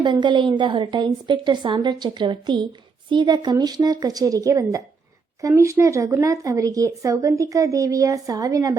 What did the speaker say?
ಬಂಗಲೆಯಿಂದ ಹೊರಟ ಇನ್ಸ್ಪೆಕ್ಟರ್ ಸಾಮ್ರಾಟ್ ಚಕ್ರವರ್ತಿ ಸೀದಾ ಕಮಿಷನರ್ ಕಚೇರಿಗೆ ಬಂದ. ಕಮಿಷನರ್ ರಘುನಾಥ್ ಅವರಿಗೆ ಸೌಗಂಧಿಕಾ ದೇವಿಯ ಸಾವಿನ.